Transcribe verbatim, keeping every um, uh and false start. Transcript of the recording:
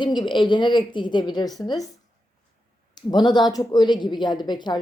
Dediğim gibi evlenerek de gidebilirsiniz. Bana daha çok öyle gibi geldi bekar.